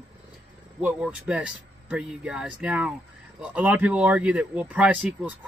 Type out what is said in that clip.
What works best for you guys. Now, a lot of people argue that, well, price equals